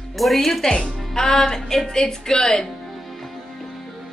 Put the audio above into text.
What do you think? It's good.